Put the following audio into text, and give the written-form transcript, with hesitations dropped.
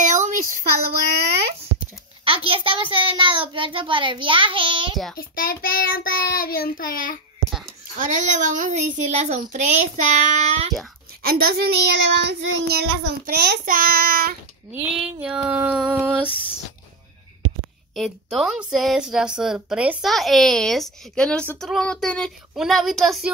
Hello, mis followers. Aquí estamos en el aeropuerto para el viaje. Ya. Está esperando para el avión para... Ahora le vamos a decir la sorpresa. Ya. Entonces, niños, le vamos a enseñar la sorpresa. Niños. Entonces, la sorpresa es que nosotros vamos a tener una habitación.